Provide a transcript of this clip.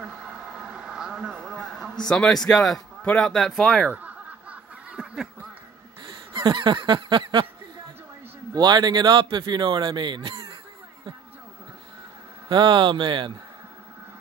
I don't know. What do I? Somebody's got to put out that fire. Lighting it up, if you know what I mean. Oh, man.